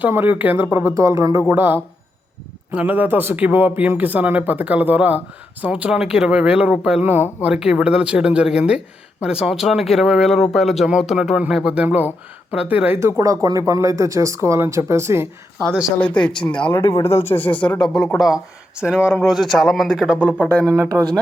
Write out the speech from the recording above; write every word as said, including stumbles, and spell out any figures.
మరియు కేంద్ర ప్రభుత్వాలు రెండు కూడా అన్నదాత సుఖీభవ, పిఎం కిసాన్ అనే పథకాల ద్వారా సంవత్సరానికి ఇరవై వేల రూపాయలను వారికి విడుదల చేయడం జరిగింది. మరి సంవత్సరానికి ఇరవై వేల రూపాయలు జమ అవుతున్నటువంటి నేపథ్యంలో ప్రతి రైతు కూడా కొన్ని పనులు అయితే చేసుకోవాలని చెప్పేసి ఆదేశాలు అయితే ఇచ్చింది. ఆల్రెడీ విడుదల చేసేసారు డబ్బులు కూడా. శనివారం రోజు చాలామందికి డబ్బులు పడ్డాయి నిన్నటి రోజునే.